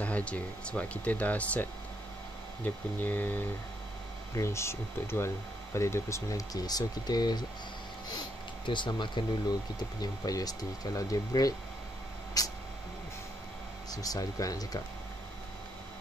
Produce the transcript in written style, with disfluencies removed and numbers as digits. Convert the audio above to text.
Sahaja sebab kita dah set dia punya range untuk jual pada 29K. So kita selamatkan dulu kita punya 4 USD. Kalau dia break, susah juga nak cakap.